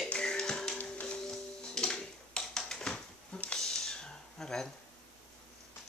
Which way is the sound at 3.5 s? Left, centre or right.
Centre.